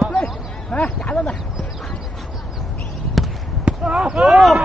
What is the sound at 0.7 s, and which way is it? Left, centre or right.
Speech, left.